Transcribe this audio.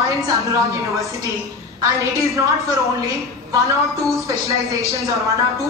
Joins Anurag University, and it is not for only one or two specializations or one or two